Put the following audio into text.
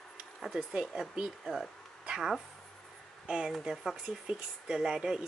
How to say, a bit tough, and the Foxyfix, the leather is